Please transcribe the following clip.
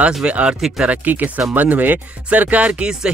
व आर्थिक तरक्की के संबंध में सरकार की सही।